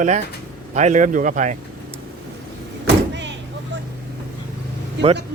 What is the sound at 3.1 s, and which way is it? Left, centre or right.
Vehicle, right.